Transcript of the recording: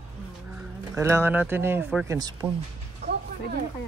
Kailangan natin eh fork and spoon. Pwede na kaya.